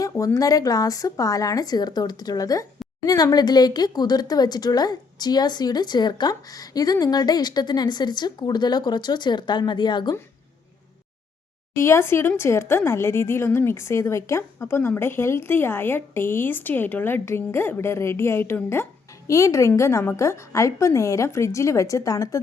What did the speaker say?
1.5 glass പാലാണ് ചേർത്ത് കൊടുത്തിട്ടുള്ളത്. ഇനി നമ്മളിതിലേക്ക് കുതിർത്ത് വെച്ചിട്ടുള്ള ചിയ സീഡ് ചേർക്കാം. ഇത് നിങ്ങളുടെ ഇഷ്ടത്തിനനുസരിച്ച് കൂടുതലോ കുറച്ചോ ചേർത്താൽ മതിയാകും. ചിയ സീഡും ചേർത്ത് നല്ല രീതിയിലൊന്ന് മിക്സ് ചെയ്ത് വെക്കാം. അപ്പോൾ നമ്മുടെ ഹെൽത്തിയായ ടേസ്റ്റി ആയിട്ടുള്ള ഡ്രിങ്ക് ഇവിടെ റെഡി ആയിട്ടുണ്ട്. ഈ ഡ്രിങ്ക് നമുക്ക് അല്പനേരം ഫ്രിഡ്ജിൽ വെച്ച് തണുത്ത.